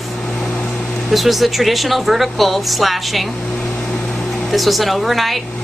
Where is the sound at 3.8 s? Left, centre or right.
Centre.